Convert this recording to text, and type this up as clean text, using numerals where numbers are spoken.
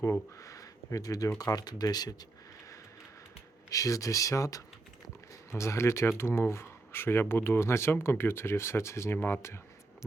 Від відеокарти 1060. Взагалі-то я думав, що я буду на цьому комп'ютері все це знімати.